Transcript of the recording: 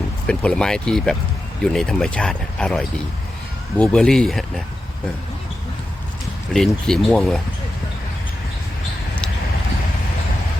เป็นผลไม้ที่แบบอยู่ในธรรมชาตินะอร่อยดีบลูเบอร์รี่ฮะนะ ลิ้นสีม่วงเลย